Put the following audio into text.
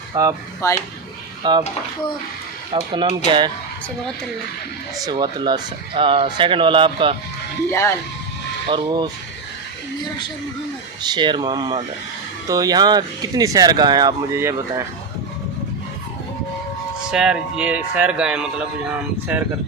आप? 5। आप? 4। आपका नाम क्या है? सिबगतुल्लाह। सिबगतुल्लाह। सेकंड वाला आपका? बिलाल। और वो? मेरा शेर मोहम्मद। शेर मोहम्मद। तो यहाँ कितनी सैर गाहें आप मुझे ये बताएं। सैर, ये सैर गाहें मतलब यहाँ हम सैर करते।